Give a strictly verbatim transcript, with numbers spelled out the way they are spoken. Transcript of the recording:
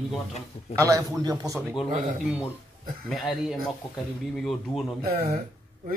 Gotam. Ala e fof ndiyam posone. Ngol woni ɗimmol. Mi ari e makko kadi mbimi yo duwonomi.